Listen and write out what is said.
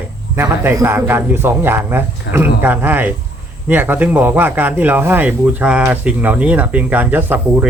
นะมันแตกต่างกันอยู่สองอย่างนะ ครับ การให้ เนี่ยเขาถึงบอกว่าการที่เราให้บูชาสิ่งเหล่านี้นะเป็นการยัสปูเร